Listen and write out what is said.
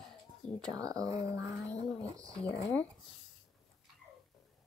You draw a line right here.